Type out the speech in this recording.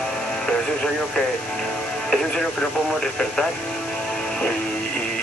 Pero es un sueño que no podemos despertar. Y